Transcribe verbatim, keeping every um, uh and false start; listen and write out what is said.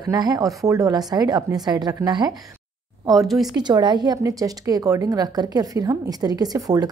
रखना है और फोल्ड वाला साइड अपने साइड रखना है। और जो इसकी चौड़ाई है अपने चेस्ट के अकॉर्डिंग रख करके और फिर हम इस तरीके से फोल्ड।